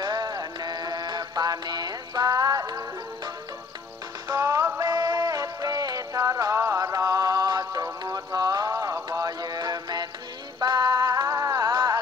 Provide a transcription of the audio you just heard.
เนปาเนซา ก็เวเปทรรอจมุทบอยแม่ที่บา